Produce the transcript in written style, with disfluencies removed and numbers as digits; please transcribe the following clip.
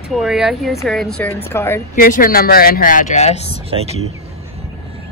Victoria, here's her insurance card. Here's her number and her address. Thank you.